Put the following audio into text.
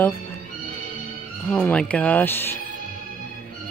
Oh my gosh.